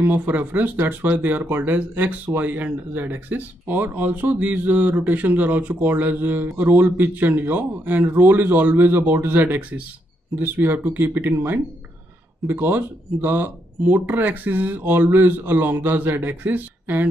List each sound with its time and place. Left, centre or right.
0.0 s speech: right